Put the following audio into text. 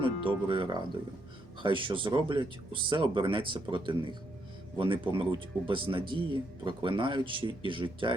Доброю радою. Хай що зроблять, усе обернеться проти них. Вони помруть у безнадії, проклинаючи і життя.